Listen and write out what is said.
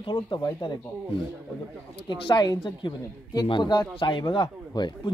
ꯊꯣꯛꯂꯛꯇꯕ ꯍꯥꯏꯇꯥꯔꯦꯀꯣ꯫ ꯑꯗꯨ ꯇꯦꯛꯆꯥꯏꯅ ꯆꯠꯈꯤꯕꯅꯦ꯫ ꯇꯦꯛꯄꯒ ꯆꯥꯏꯕꯒ꯫ ꯍꯣꯏ꯫